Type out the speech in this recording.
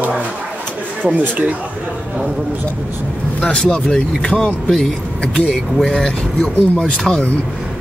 From this gig, none of them exactly the same. That's lovely. You can't beat a gig where you're almost home.